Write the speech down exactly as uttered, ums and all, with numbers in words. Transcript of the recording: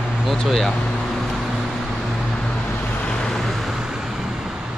もうちょいや。